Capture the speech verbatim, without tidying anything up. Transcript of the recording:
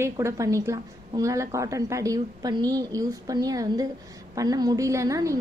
கூட பண்ணிக்கலாம். உங்களால் cotton bad use பண்ணி யூஸ் பண்ணி அதை வந்து பண்ண முடியலன்னா நீங்கள்.